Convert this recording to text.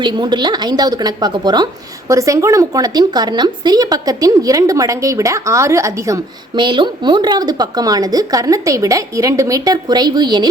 3ல் ஐந்தாவது கணக்கு பார்க்க போகிறோம். ஒரு செங்கோண முக்கோணத்தின் கர்ணம் சிறிய பக்கத்தின் 2 மடங்கை விட 6 அதிகம். மேலும் மூன்றாவது பக்கமானது கர்ணத்தை விட 2 மீட்டர் குறைவு எனில்.